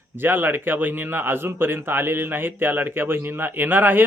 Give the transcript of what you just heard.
ज्या लाडक्या बहिणींना अजूनपर्यंत आलेले नाहीत त्या लाडक्या बहिणींना येणार आहेत.